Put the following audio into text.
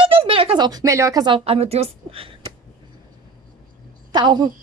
Meu Deus, melhor casal, melhor casal. Ai, meu Deus. Tal.